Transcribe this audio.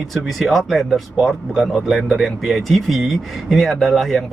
Mitsubishi Outlander Sport, bukan Outlander yang PHEV. Ini adalah yang